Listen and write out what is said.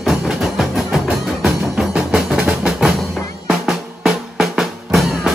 (no speech)